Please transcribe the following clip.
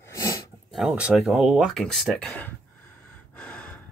That looks like a walking stick.